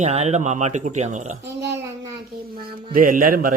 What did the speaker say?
ആരുടെ മാമാട്ടിക്കുട്ടിയാന്ന് പറ. ഇത് എല്ലാരും.